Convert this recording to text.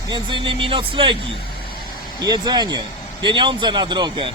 Między innymi noclegi, jedzenie, pieniądze na drogę.